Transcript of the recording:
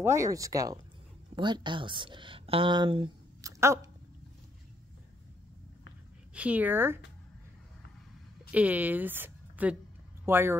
Wires go. What else? Oh, here is the wire.